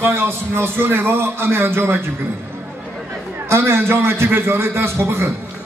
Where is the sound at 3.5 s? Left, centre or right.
Right.